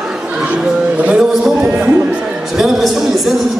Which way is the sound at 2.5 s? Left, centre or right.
Centre.